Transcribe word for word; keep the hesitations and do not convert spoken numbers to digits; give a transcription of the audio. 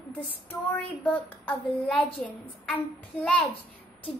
The storybook of legends and pledge to